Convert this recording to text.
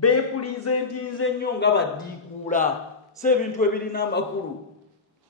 Beepulizentinze nnyo nga baddiikuula, si ebintu ebirina amakulu.